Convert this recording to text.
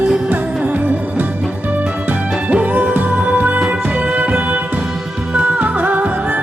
울 줄을.